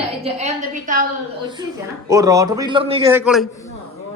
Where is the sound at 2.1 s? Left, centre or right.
Centre.